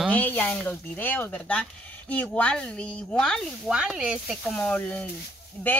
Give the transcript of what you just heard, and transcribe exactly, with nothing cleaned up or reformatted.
Ella en los videos, ¿verdad? Igual, igual, igual, este, como ve.